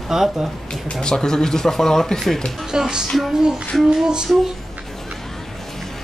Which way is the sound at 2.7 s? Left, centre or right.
Right.